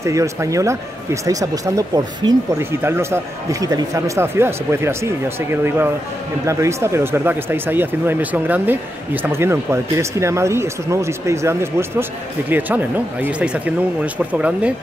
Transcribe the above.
Exterior española, que estáis apostando por fin por digitalizar nuestra ciudad, se puede decir así. Ya sé que lo digo en plan periodista, pero es verdad que estáis ahí haciendo una inversión grande y estamos viendo en cualquier esquina de Madrid estos nuevos displays grandes vuestros de Clear Channel, ¿no? Ahí estáis haciendo un esfuerzo grande.